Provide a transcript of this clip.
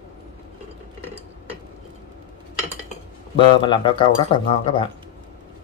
Bơ mà làm rau câu rất là ngon các bạn.